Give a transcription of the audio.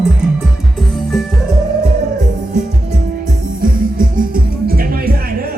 จักหน่อยเด้อไอ้เด้อ